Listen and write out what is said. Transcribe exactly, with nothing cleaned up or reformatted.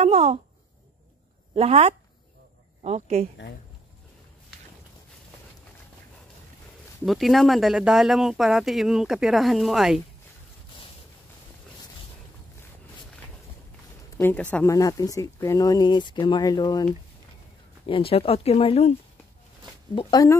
Mo? Lahat? Okay. Buti naman, dala-dala mo parati yung kapirahan mo ay. Ngayon kasama natin si Kuya Noni, si Kuya Marlon. Yan, shout out Kuya Marlon. Bu ano?